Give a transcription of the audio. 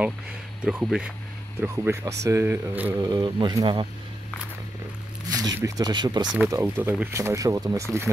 Trochu bych asi možná, když bych to řešil pro sebe to auto, tak bych přemýšlel o tom, jestli bych